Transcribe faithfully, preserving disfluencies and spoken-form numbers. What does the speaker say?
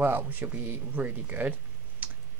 Well, which will be really good.